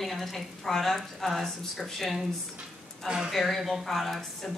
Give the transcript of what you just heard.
On the type of product, subscriptions, variable products, simple.